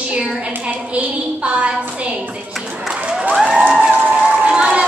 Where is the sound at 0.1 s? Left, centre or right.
Centre.